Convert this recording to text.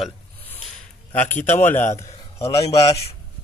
Olha. Aqui tá molhado. Olha lá embaixo.